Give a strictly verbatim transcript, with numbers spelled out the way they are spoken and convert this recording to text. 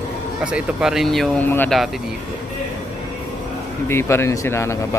Kasi ito pa rin yung mga dati dito. Hindi pa rin sila nagbabago.